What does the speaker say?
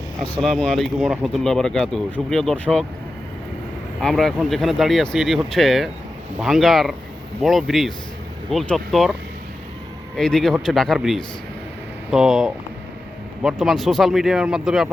আসসালামু আলাইকুম রহমতুল্লাহ বারকাতুহু। সুপ্রিয় দর্শক, আমরা এখন যেখানে দাঁড়িয়ে আছি এটি হচ্ছে ভাঙ্গার বড় ব্রিজ, গোল চত্বর। এইদিকে হচ্ছে ঢাকার ব্রিজ। তো বর্তমান সোশ্যাল মিডিয়ার মাধ্যমে।